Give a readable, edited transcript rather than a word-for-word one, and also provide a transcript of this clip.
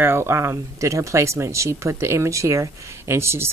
Did her placement. She put the image here, and she just